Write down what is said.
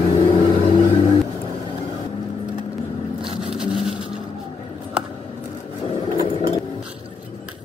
(no speech)